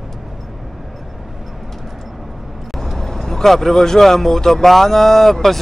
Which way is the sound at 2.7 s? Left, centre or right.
Centre.